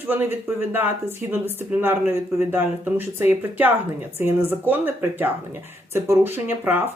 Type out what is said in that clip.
Вони відповідати згідно дисциплінарної відповідальності, тому що це є притягнення, це є незаконне притягнення, це порушення прав.